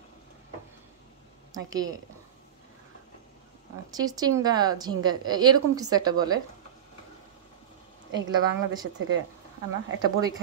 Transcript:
নাকি চিচিঙ্গা ঝিঙ্গা এরকম কিছু একটা বলে, এগুলা বাংলাদেশের থেকে আনা। একটা বড়ি খাই।